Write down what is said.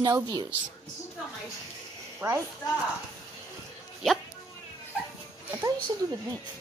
No views. Right? Yep. I thought you said you would leave.